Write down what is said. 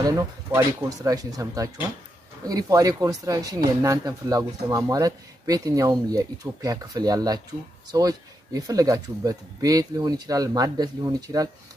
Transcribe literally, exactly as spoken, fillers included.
ነው። ፉአዴ ኮንስትራክሽን ሰምታችኋል። እንግዲህ ፉአዴ ኮንስትራክሽን የእናንተን ፍላጎት ለማሟላት በየትኛውም የኢትዮጵያ ክፍል ያላችሁ ሰዎች የፈለጋችሁበት ቤት ሊሆን ይችላል፣ ማደስ ሊሆን ይችላል።